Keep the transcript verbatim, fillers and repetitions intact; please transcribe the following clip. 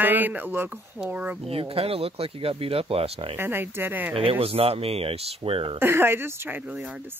Mine look horrible. You kind of look like you got beat up last night. And I didn't. I And it was not me, I swear. I just tried really hard to